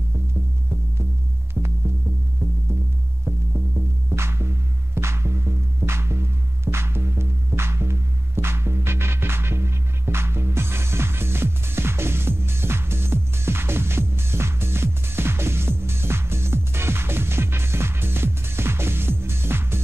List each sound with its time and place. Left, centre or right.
4.1 s music: right